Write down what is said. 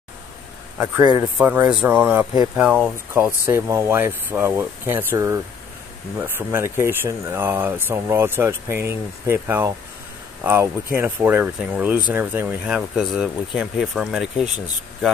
I created a fundraiser on PayPal called Save My Wife with Cancer for Medication. It's on Rawtouch Painting, PayPal. We can't afford everything. We're losing everything we have because we can't pay for our medications.